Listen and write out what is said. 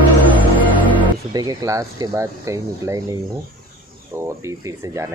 तो सुबह के क्लास के बाद कहीं निकला ही नहीं हूँ, तो अभी फिर से जाना।